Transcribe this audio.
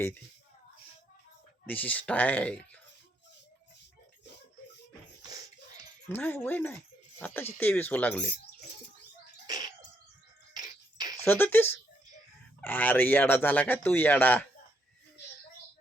This is style. नाही, वय नाही, आताची 23 लागले. 37. अरे, येडा झाला का तू, येडा?